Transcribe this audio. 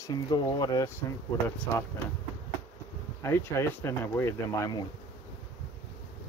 În 2 ore sunt curățate. Aici este nevoie de mai mult.